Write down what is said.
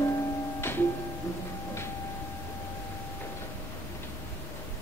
(no speech)